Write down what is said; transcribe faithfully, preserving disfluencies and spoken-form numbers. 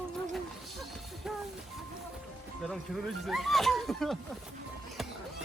나랑 결혼해주세요.